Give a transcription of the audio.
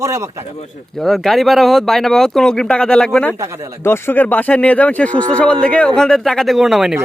পরে আমাকে টাকা দেবে। গাড়ি ভাড়া বাবদ, বায়না বাবদ কোনো অগ্রিম টাকা দেওয়া লাগবে না। টাকা দেওয়া লাগবে। দর্শকের বাসায় নিয়ে যাবেন, সে সুস্থ সবল দেখে ওখান থেকে টাকা দিয়ে গরু নামায় নেবে।